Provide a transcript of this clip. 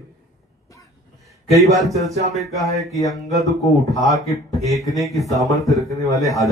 कई बार चर्चा में कहा है कि अंगद को उठा के फेंकने की सामर्थ्य रखने वाले।